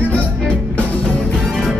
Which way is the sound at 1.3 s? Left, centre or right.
Centre.